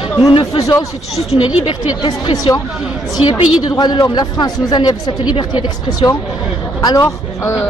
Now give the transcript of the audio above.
Nous ne faisons, c'est juste une liberté d'expression. Si les pays de droits de l'homme, la France nous enlève cette liberté d'expression, alors.